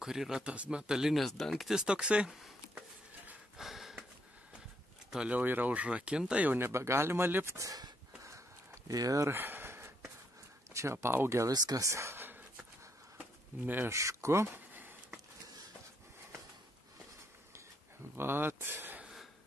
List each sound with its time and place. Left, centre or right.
0.0 s speech: centre
3.5 s a sound: centre
5.1 s speech: centre
6.6 s speech: right
7.5 s speech: right
8.8 s speech: right
9.3 s a sound: right
10.7 s speech: right
11.5 s speech: right
13.5 s speech: right
13.8 s speech: right
18.1 s speech: right